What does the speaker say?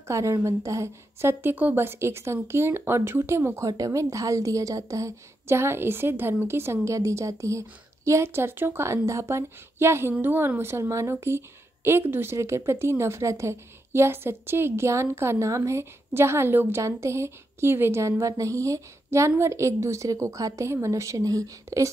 कारण बनता है। सत्य को बस एक संकीर्ण और झूठे मुखौटे में ढाल दिया जाता है, जहां इसे धर्म की संज्ञा दी जाती है। यह चर्चों का अंधापन या हिंदुओं और मुसलमानों की एक दूसरे के प्रति नफरत है। यह सच्चे ज्ञान का नाम है, जहां लोग जानते हैं कि वे जानवर नहीं हैं। जानवर एक दूसरे को खाते हैं, मनुष्य नहीं। तो इस।